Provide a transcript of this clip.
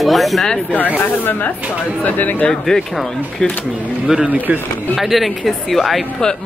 My mask on. I had my mask on, so it didn't count. It did count. You kissed me. You literally kissed me. I didn't kiss you. I put